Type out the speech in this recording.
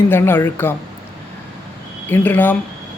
அழுக்காம். இன்று நாம்